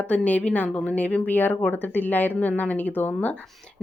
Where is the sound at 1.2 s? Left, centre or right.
Left.